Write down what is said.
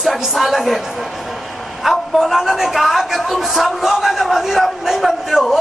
का किस्सा अलग है। अब मौलाना ने कहा कि तुम सब लोग अगर वजीर नहीं बनते हो।